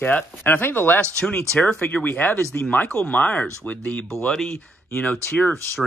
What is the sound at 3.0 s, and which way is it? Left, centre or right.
Speech, left.